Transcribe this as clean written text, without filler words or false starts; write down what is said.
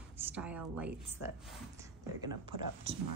Style lights that they're gonna put up tomorrow.